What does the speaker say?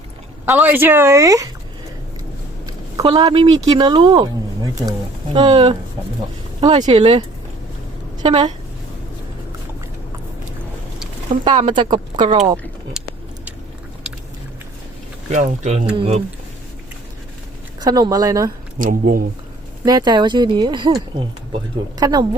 อร่อยเฉย โคราชไม่มีกินนะลูก ไม่เจอ เออ อร่อยเฉยเลย ใช่ไหมน้ำตาลมันจะกรอบกรอบ เปรี้ยวเกินเงือบ ขนมอะไรนะ นมวง แน่ใจว่าชื่อนี้ เปิดให้ดู ขนม